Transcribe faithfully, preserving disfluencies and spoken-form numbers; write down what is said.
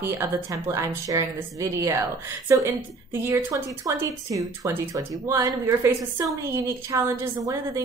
Of the template I'm sharing in this video. So in the year twenty twenty to twenty twenty-one, we were faced with so many unique challenges, and one of the things